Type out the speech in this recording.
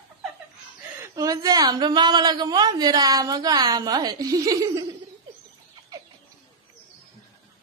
म चाहिँ हाम्रो मामालाको म, मेरो आमाको आमा है।